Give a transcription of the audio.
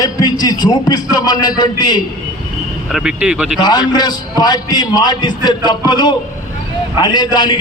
చేపించి చూపిస్తామన్నటువంటి కాంగ్రెస్ పార్టీ మాటిస్తే తప్పదు అనే దానికి.